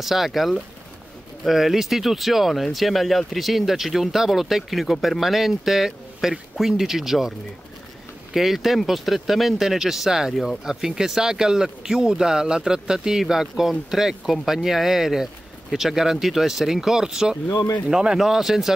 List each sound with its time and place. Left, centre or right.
0.0 s speech: centre
17.5 s speech: left
17.8 s speech: centre